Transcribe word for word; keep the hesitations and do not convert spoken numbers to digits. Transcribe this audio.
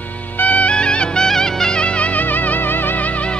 (no speech)